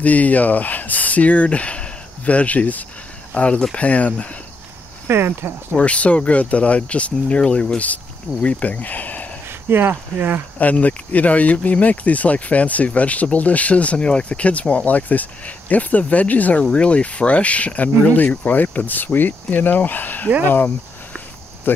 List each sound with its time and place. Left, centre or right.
0.0 s speech: left
5.0 s speech: right
5.7 s speech: left
9.7 s speech: right
10.6 s speech: left